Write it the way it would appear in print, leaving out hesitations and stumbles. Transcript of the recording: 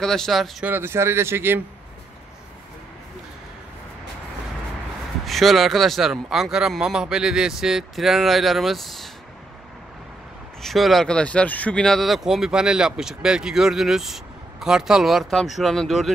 Arkadaşlar şöyle dışarıyı da çekeyim. Şöyle arkadaşlarım, Ankara Mamak Belediyesi tren raylarımız. Şöyle arkadaşlar, şu binada da kombi panel yapmıştık. Belki gördünüz. Kartal var tam şuranın 4.